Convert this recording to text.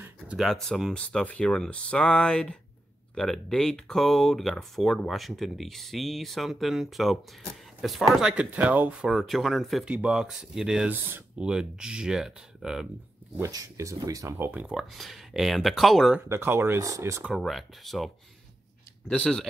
It's got some stuff here on the side. Got a date code, got a Ford Washington, D.C. something. So as far as I could tell, for 250 bucks, it is legit, which is at least I'm hoping for. And the color is correct. So this is